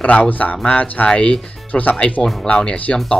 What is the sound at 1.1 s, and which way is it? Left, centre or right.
Speech, left.